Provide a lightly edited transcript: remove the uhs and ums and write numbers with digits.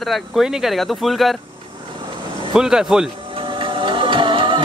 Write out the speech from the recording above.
कोई नहीं करेगा, तू फुल कर, फुल कर, फुल।